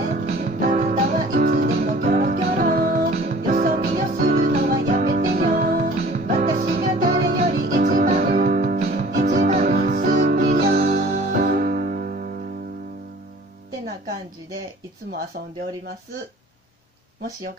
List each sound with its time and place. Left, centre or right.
0.3 s music: right